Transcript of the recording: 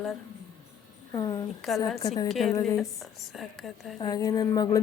ಈ colour ಸಖತ್ತಾಗೈತಲ್ವ guys? ಸಖತ್ತಾಗಿ. ಹಾಗೆ ನನ್ನ ಮಗಳು.